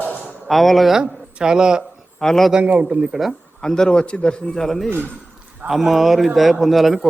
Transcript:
ఆవలగా చాలా ఆహ్లాదంగా ఉంటుంది. ఇక్కడ అందరూ వచ్చి దర్శించాలని, అమ్మవారి దయ పొందాలని.